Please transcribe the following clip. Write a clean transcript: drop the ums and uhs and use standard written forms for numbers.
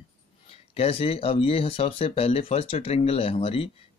कैसे? अब ये सबसे पहले फर्स्ट ट्रायंगल है हमारी।